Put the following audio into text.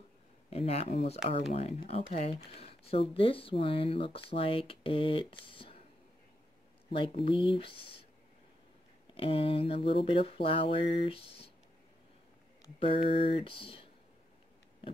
And that one was R1. Okay, so this one looks like it's like leaves and a little bit of flowers, birds, a